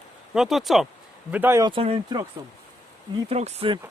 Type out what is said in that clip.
No to co? Wydaję ocenę Nitroxom. Nitroxy.